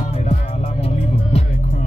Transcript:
Want it all, I won't leave a breadcrumb.